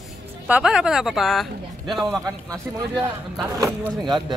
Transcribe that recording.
Papa dapat apa, Papa? Dia nggak mau makan nasi, maunya dia Kentucky, masih nggak ada.